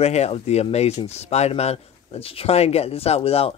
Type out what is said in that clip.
Right here of the Amazing Spider-Man. Let's try and get this out without